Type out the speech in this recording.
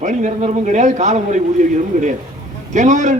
பணி நிரந்தரமும் கிடையாது, காலமுறை ஊதிய விகிதமும் கிடையாது. டெனோர்.